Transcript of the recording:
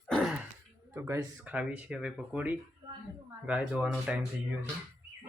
તો ગાઈસ, ખાવી છે હવે પકોડી. ગાય દોવાનો ટાઈમ થઈ ગયો છે.